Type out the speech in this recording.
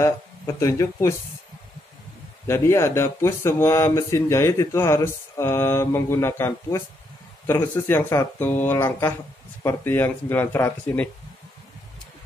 Petunjuk push. Jadi ada push, semua mesin jahit itu harus menggunakan push, terkhusus yang satu langkah seperti yang 900 ini.